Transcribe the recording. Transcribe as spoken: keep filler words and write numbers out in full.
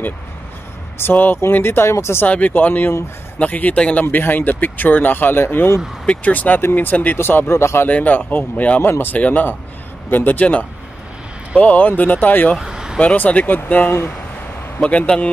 It. So, kung hindi tayo magsasabi kung ano yung nakikita nyo lang behind the picture na akala, yung pictures natin minsan dito sa abroad, akala nila, "Oh, mayaman, masaya na. Ganda dyan ah." Oo, andun na tayo. Pero sa likod ng magandang